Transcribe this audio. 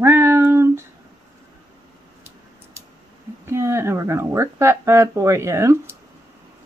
Round again, and we're going to work that bad boy in.